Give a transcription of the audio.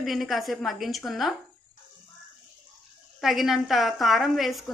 దీన్ని కాసేపు మగ్గించుకుందాం. తగినంత కారం వేసుకుందాం.